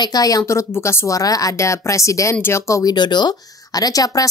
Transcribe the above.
Mereka yang turut buka suara ada Presiden Joko Widodo, ada Capres.